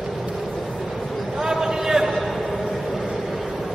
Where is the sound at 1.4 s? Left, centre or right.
Centre.